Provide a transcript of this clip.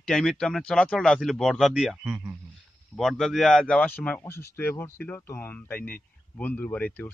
টাইমে তো আপনার চলাচলটা আছিল বর্দা দিয়া। বর্দা দিয়া যাওয়ার সময় অসুস্থ হয়ে পড়ছিল, তখন তাই নিয়ে বন্ধুর বাড়িতে।